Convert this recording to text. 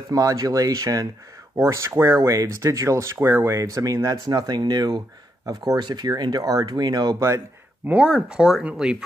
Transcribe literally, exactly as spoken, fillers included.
Modulation or square waves, digital square waves. I mean, that's nothing new, of course, if you're into Arduino, but more importantly,